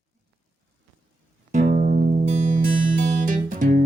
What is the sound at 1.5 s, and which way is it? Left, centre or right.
Music, right.